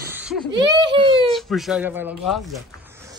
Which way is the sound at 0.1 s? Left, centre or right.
Centre.